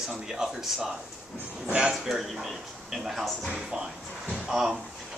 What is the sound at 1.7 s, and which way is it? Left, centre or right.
Speech, centre.